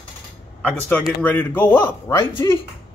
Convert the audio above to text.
I can start getting ready to go up, right, G?